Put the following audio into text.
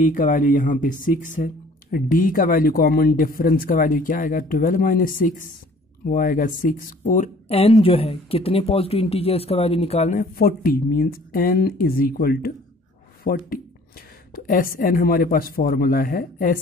का वैल्यू यहाँ पे 6 है, d का value common difference का वैल्यू क्या आएगा 12 माइनस 6, वो आएगा 6। और n जो है कितने पॉजिटिव इंटीजर्स का वैल्यू निकालना है 40, means n is equal to 40। तो Sn हमारे पास फॉर्मूला है।